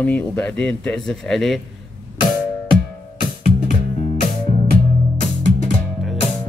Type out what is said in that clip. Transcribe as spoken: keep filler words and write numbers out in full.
وبعدين تعزف عليه.